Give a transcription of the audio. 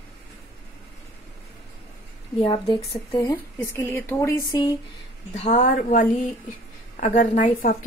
ये आप देख सकते हैं। इसके लिए थोड़ी सी धार वाली अगर नाइफ आपके